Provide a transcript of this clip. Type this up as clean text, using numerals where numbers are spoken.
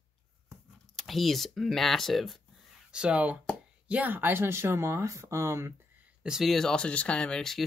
He's massive. So, yeah, I just want to show him off. This video is also just kind of an excuse.